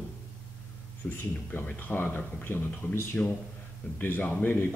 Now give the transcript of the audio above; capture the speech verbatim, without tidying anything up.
Ceci nous permettra d'accomplir notre mission, désarmer les